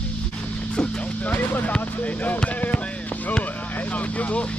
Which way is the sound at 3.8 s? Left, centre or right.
Left.